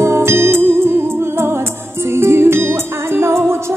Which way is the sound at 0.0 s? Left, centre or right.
Right.